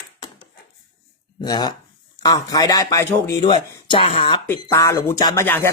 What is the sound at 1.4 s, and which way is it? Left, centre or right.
Speech, centre.